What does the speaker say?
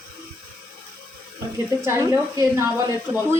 আর খেতে চাইলেও কে না বলে একটু বল।